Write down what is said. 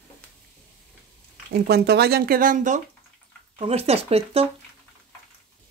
En cuanto vayan quedando con este aspecto.